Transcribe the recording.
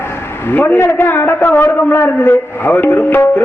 பொண்களுக்கு அடக்கம் ஒடுக்கம்லாம் இருக்குது. அவ.